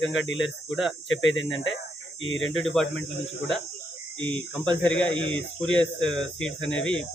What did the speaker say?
Dealers కూడా చెప్పేది ఏంటంటే ఈ రెండు డిపార్ట్మెంట్ల నుంచి కూడా ఈ కంపల్సరీగా ఈ స్పూరియస్ సీడ్స్ అనేవి.